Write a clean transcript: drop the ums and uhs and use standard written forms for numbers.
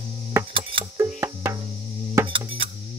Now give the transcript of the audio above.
Krishna Krishna, Hare.